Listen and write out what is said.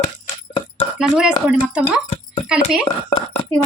ఇట్లా నూరేసుకోండి మొత్తము కలిపి.